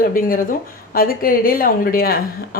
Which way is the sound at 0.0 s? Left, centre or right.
Left.